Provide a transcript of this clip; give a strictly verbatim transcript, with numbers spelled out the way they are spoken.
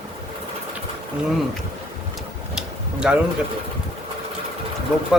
হুম, দারুণ খেতে। রোববার।